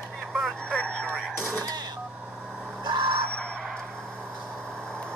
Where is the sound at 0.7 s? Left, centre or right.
Centre.